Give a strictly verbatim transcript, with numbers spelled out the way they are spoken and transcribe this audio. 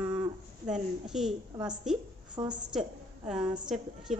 Then he was the first step he.